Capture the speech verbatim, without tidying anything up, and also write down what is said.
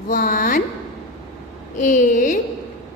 One eight.